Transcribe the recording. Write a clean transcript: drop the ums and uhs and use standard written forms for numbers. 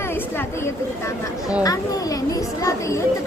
இஸ்லாத்தை ஏற்றுக்கிட்டாங்க. அன்னையிலேருந்து இஸ்லாத்தை.